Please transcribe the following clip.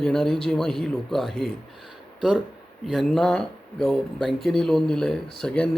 घेणारी जेव्हा ही लोकं आहेत, तर यांना बँकेने लोन दिलं आहे, सगळ्यांनी.